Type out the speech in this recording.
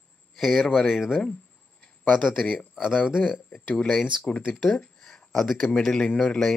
Hair வரைகிறது பார்த்தா தெரியும். அதாவது 2 லைன்ஸ் கொடுத்துட்டு அதுக்கு மிடில் இன்னொரு லைன்.